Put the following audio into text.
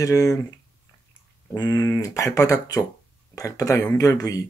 사실은 발바닥 쪽, 발바닥 연결 부위.